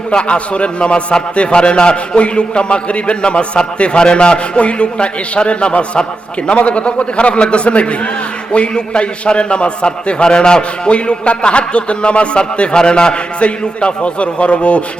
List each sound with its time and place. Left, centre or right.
0.1 s a man's voice: left
13.4 s a man's voice: left